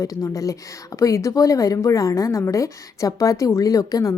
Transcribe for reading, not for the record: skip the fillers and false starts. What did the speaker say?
പറ്റുന്നുണ്ടല്ലേ? അപ്പോൾ ഇതുപോലെ വരുമ്പോഴാണ് നമ്മുടെ ചപ്പാത്തി ഉള്ളിലൊക്കെ.